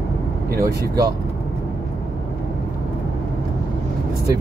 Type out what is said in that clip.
You know, if you've got